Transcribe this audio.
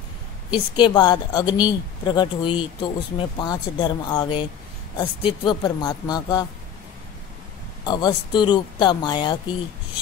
इसके बाद अग्नि प्रकट हुई तो उसमें 5 धर्म आ गए। अस्तित्व परमात्मा का, अवस्तु रूपता माया की,